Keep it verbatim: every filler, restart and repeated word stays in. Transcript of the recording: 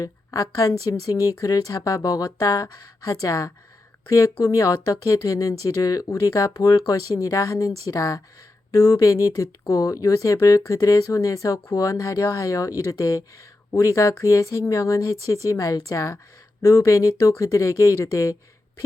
악한 짐승이 그를 잡아 먹었다 하자. 그의 꿈이 어떻게 되는지를 우리가 볼 것이니라 하는지라. 르우벤이 듣고 요셉을 그들의 손에서 구원하려 하여 이르되 우리가 그의 생명은 해치지 말자. 르우벤이 또 그들에게 이르되.